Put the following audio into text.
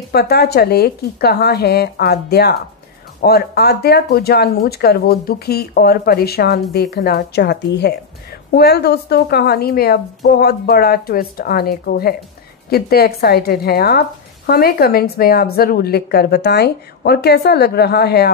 पता चले कि कहाँ है आद्या, और आद्या को जानबूझकर वो दुखी और परेशान देखना चाहती है। वेल दोस्तों, कहानी में अब बहुत बड़ा ट्विस्ट आने को है। कितने एक्साइटेड हैं आप? हमें कमेंट्स में आप ज़रूर लिखकर बताएं। और कैसा लग रहा है?